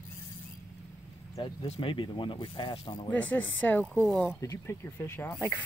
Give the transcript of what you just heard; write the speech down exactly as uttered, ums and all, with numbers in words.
That this may be the one that we passed on the way up This is here. so cool. Did you pick your fish out? Like.